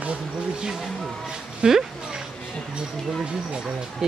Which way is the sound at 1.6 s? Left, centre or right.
Right.